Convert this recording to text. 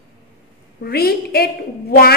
Read it